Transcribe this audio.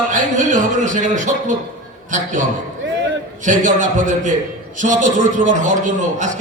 আইন হইলে হবে না, সেখানে সৎ লোক থাকতে হবে। সেই কারণে আপনাদেরকে সৎ চরিত্রবান হওয়ার জন্য আজকে।